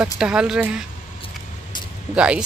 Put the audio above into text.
टहल रहे हैं गाइस।